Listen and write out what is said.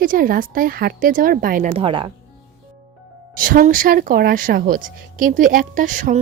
ভেজা রাস্তায় হাঁটতে যাওয়ার বায়না ধরা। সংসার করা সহজ, কিন্তু একটা।